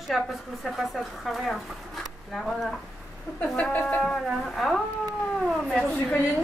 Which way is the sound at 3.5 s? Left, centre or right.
Left.